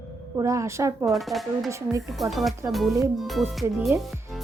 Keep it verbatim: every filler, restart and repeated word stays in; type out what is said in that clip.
ওরা আসার পর তারপর ওদের সঙ্গে একটু কথাবার্তা বলে বসতে দিয়ে।